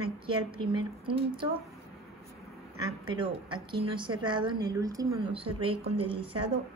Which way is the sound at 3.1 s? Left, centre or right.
Centre.